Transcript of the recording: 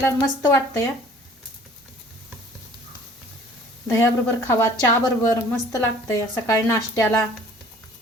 मस्त वाटतं या. दह्याबरोबर खावा, चहाबरोबर मस्त लागतं या सकाळी नाश्त्याला.